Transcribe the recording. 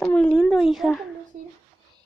Está muy lindo, hija. Conducir.